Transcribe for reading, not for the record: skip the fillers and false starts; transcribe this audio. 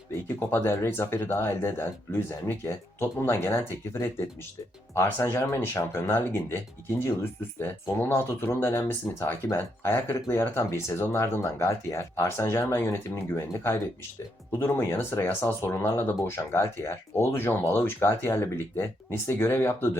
ve iki Copa del Rey zaferi daha elde eden Luis Enrique, Tottenham'dan gelen teklifi reddetmişti. Paris Saint-Germain'in Şampiyonlar Ligi'nde ikinci yıl üst üste son 16 turun elenmesini takiben hayal kırıklığı yaratan bir sezonun ardından Galtier, Paris Saint-Germain yönetiminin güvenini kaybetmişti. Bu durumun yanı sıra yasal sorunlarla da boğuşan Galtier, oğlu John Vlahovic Galtier'le birlikte Nice'de görev yaptığı